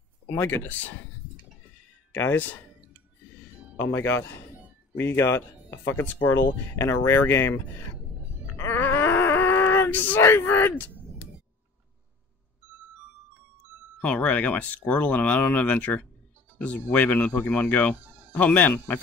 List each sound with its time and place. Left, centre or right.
0.3 s speech: left
0.7 s speech: left
2.1 s speech: left
3.9 s speech: left
6.8 s speech: left
8.7 s a sound: left
14.0 s speech: left
18.0 s a sound: right
18.3 s speech: left